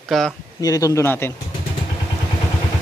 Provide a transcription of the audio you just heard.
Ka niredondo natin.